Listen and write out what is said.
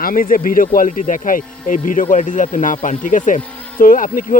আমি যে video quality দেখাই এই ভিডিও কোয়ালিটি যাতে না পান, ঠিক আছে? তো আপনি কীভাবে